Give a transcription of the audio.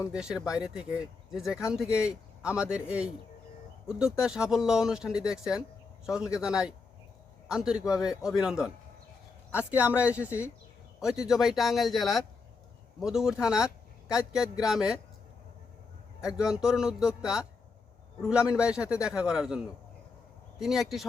দেশের বাইরে থেকে যে যেখান থেকেই আমাদের এই উদ্যোক্তা সাফল্য অনুষ্ঠানটি দেখছেন, সকলকে জানাই আন্তরিকভাবে অভিনন্দন। আজকে আমরা এসেছি ঐতিহ্যবাহী টাঙ্গাইল জেলার মধুপুর থানার কাইতকাইত গ্রামে একজন তরুণ উদ্যোক্তা রুহুল আমিন ভাইয়ের সাথে দেখা করার জন্য। তিনি একটি